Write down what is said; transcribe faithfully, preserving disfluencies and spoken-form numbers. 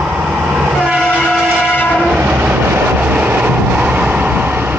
(no speech)